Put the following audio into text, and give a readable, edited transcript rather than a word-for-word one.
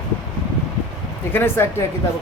এখানে 4 টাকা কিতাব।